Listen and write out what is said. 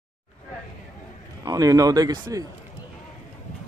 I don't even know if they can see.